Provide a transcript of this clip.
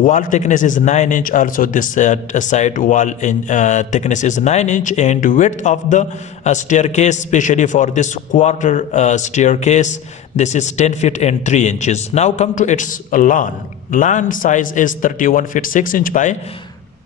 Wall thickness is 9 inch. Also this side wall in thickness is 9 inch, and width of the staircase, especially for this quarter staircase, this is 10 feet and 3 inches. Now come to its lawn. Lawn size is 31 feet 6 inch by